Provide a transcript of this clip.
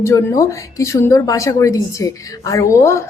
জন্য কি সুন্দর বাসা করে দিয়েছে। আর ও